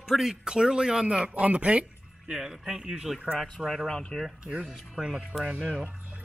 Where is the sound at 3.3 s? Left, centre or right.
Centre.